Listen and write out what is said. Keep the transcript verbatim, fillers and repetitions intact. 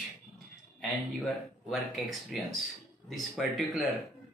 And your work experience. This particular.